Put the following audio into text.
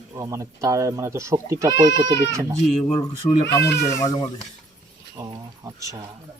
ও, মানে তার মানে তো শক্তিটা প্রয়োগ করতে দিচ্ছেন না। জি, ওর শরীরে কামড় দেয় মাঝে মাঝে। ও আচ্ছা।